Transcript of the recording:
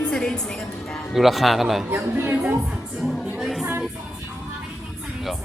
ดูราคากันหน่อย เดี๋ยว